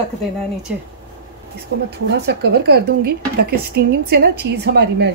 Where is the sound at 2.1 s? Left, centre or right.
Right.